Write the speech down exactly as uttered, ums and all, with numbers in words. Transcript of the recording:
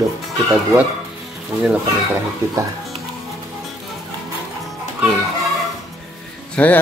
Kita buat. Ini adalah panen terakhir kita. Nih. Saya